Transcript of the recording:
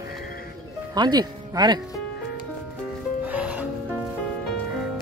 हाँ जी आ रहे।